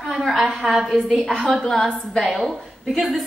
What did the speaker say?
Primer I have is the Hourglass Veil, because this